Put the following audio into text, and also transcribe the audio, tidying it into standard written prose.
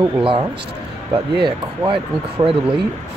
Last. But yeah, quite incredibly,